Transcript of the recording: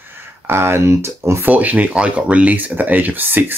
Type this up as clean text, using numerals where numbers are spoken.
And unfortunately, I got released at the age of 16.